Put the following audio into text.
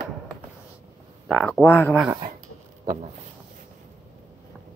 Đã quá các bác ạ. Tầm này.